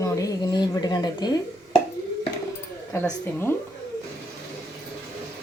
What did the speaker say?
ನೋಡಿ, ಈಗ ನೀರು ಬಿಟ್ಕೊಂಡೈತಿ, ಕಲಿಸ್ತೀನಿ.